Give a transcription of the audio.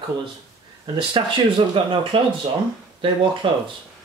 Colours. And the statues that have got no clothes on, they wore clothes.